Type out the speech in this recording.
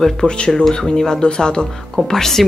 Porcelloso, quindi va dosato con parsimonia.